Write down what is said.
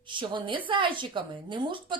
Що вони зайчиками не можуть.